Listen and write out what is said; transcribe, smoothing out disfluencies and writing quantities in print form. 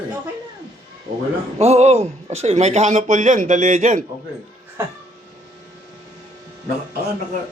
Okay lang. Okay lang. Oo, kasi Mike Hanopol yan, the legend. Okay. Naka,